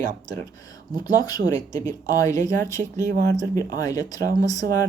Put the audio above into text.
Yaptırır. Mutlak surette bir aile gerçekliği vardır, bir aile travması vardır.